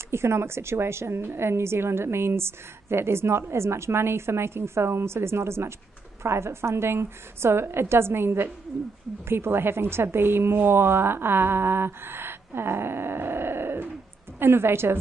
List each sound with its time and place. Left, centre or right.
0.1 s a woman's voice: right